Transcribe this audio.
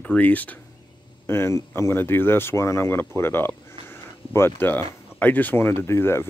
Greased, and I'm going to do this one and I'm going to put it up. But I just wanted to do that.